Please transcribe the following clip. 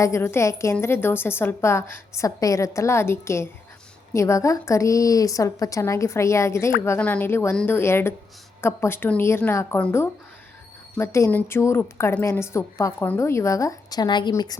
ಆಗಿರುತ್ತೆ. ಯಾಕೆಂದರೆ ದೋಸೆ ಸ್ವಲ್ಪ ಸಪ್ಪೆ ಇರುತ್ತಲ್ಲ, ಅದಕ್ಕೆ. ಇವಾಗ ಕರಿ ಸ್ವಲ್ಪ ಚೆನ್ನಾಗಿ ಫ್ರೈ ಆಗಿದೆ. ಇವಾಗ ನಾನಿಲ್ಲಿ 1-2 ಕಪ್ಪಷ್ಟು ನೀರನ್ನ ಹಾಕ್ಕೊಂಡು ಮತ್ತು ಇನ್ನೊಂದು ಚೂರು ಉಪ್ಪು ಕಡಿಮೆ ಅನ್ನಿಸ್ತು, ಉಪ್ಪು ಹಾಕ್ಕೊಂಡು ಇವಾಗ ಚೆನ್ನಾಗಿ ಮಿಕ್ಸ್.